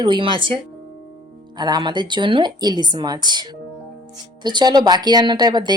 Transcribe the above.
রুই মাছের, আর আমাদের জন্য ইলিশ মাছ। তো চলো বাকি রান্নাটা এবার।